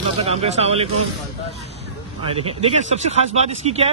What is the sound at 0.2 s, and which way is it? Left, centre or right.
Speech, centre.